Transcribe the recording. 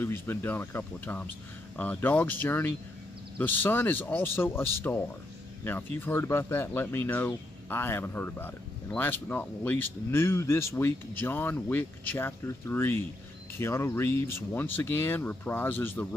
Movie's been done a couple of times. Dog's Journey. The Sun is Also a Star. Now, if you've heard about that, let me know. I haven't heard about it. And last but not least, new this week, John Wick Chapter 3. Keanu Reeves once again reprises the